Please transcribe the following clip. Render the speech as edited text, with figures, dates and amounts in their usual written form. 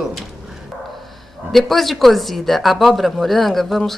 Depois de cozida a abóbora moranga, vamos